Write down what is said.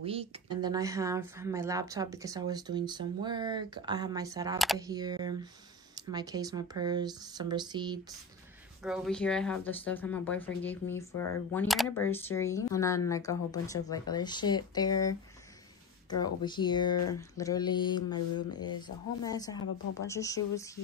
Week. And then I have my laptop because I was doing some work. I have my sarape here, my case, my purse, some receipts. Girl, over here I have the stuff that my boyfriend gave me for our 1 year anniversary. And then like a whole bunch of like other shit there. Girl, over here, literally my room is a whole mess. I have a whole bunch of shoes here.